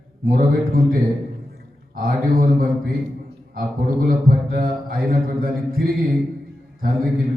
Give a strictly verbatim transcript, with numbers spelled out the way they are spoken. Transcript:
మొరబెట్టుకుంటే ఆర్డీఓను పంపి ఆ కొడుకుల పట్ల అయినటువంటి దాన్ని తిరిగి తండ్రికి.